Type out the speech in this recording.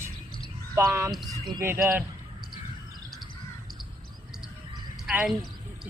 Palms together and.